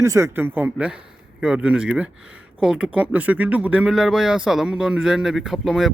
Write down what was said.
Söktüm komple. Gördüğünüz gibi. Koltuk komple söküldü. Bu demirler bayağı sağlam. Bunların üzerine bir kaplama.